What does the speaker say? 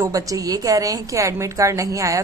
जो बच्चे ये कह रहे हैं कि एडमिट कार्ड नहीं आया।